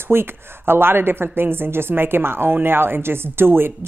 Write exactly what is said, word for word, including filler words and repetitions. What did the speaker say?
Tweak a lot of different things and just make it my own now and just do it.